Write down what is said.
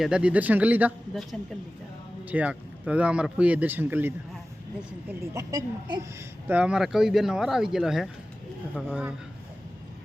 દાદી, દર્શન કરી લીધા? દર્શન કરી લીધા. ઠીક, તો જો અમારા ફૂઈએ દર્શન કરી લીધા. દર્શન કરી લીધા. તો અમારા કવિ બેનનો વાર આવી ગયેલો છે.